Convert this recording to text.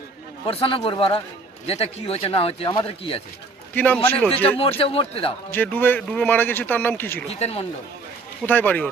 প্রশাসনে বলবারা যেটা কি হয়েছে না হয়েছে, আমাদের কি আছে? কি নাম ছিল? মানে যেটা মরছে ও মরতে দাও। যে ডুবে ডুবে মারা গেছে তার নাম কি ছিল? জিতেন মণ্ডল। কোথায় বাড়ি ওর?